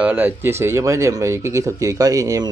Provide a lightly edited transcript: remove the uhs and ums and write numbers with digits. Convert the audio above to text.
Là chia sẻ với mấy anh em về cái kỹ thuật gì có anh em.